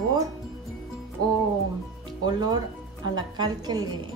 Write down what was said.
O olor a la cal que le